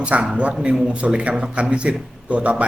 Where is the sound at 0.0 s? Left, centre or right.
Right.